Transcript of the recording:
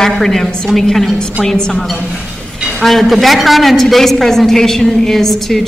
Acronyms. Let me kind of explain some of them. The background on today's presentation is to